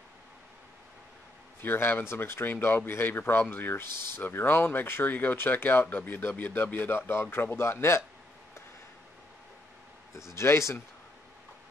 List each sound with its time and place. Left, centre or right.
1.6 s speech: left
10.3 s speech: left